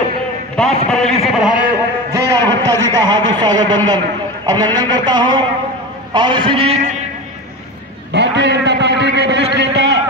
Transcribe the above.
बांस बरेली से पधारे JR Gupta ji का हार्दिक स्वागत, वंदन, अभिनंदन करता हूं। और इसी बीच भारतीय जनता पार्टी के वरिष्ठ नेता।